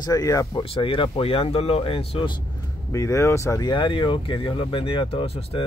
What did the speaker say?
Y seguir apoyándolo en sus videos a diario. Que Dios los bendiga a todos ustedes.